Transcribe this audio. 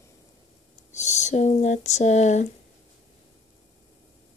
So let's.